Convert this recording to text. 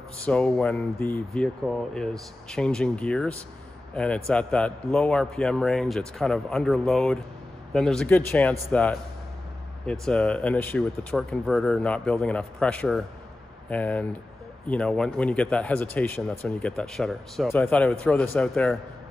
So when the vehicle is changing gears and it's at that low RPM range, it's kind of under load, then there's a good chance that it's an issue with the torque converter not building enough pressure. And you know, when you get that hesitation, that's when you get that shudder. So I thought I would throw this out there.